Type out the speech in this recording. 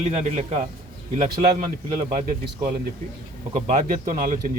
తల్లిదండ్రుల లెక్క ఈ లక్షలాది మంది పిల్లల బాధ్యత తీసుకోవాలని చెప్పి ఒక బాధ్యతతో ఆలోచన.